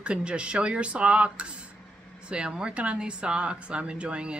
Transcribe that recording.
You can just show your socks, say I'm working on these socks, I'm enjoying it.